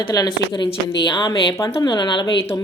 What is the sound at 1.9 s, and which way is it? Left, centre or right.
Speech, left.